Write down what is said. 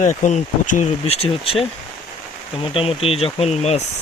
এখন প্রচুর বৃষ্টি হচ্ছে, তো মোটামুটি যখন মাছ